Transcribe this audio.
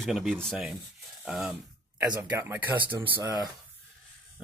Going to be the same. As I've got my customs.